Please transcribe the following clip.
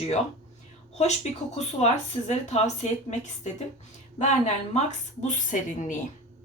Hoş bir kokusu var. Sizlere tavsiye etmek istedim. Vernel Max Buz Serinliği.